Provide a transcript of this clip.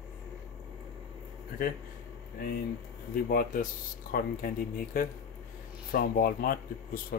Okay, and we bought this cotton candy maker from Walmart. It was for